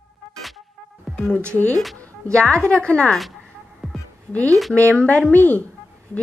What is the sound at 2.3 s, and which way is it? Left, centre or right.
Speech, centre.